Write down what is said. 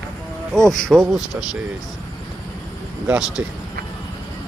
ও সবুজটা সেই গাছটি।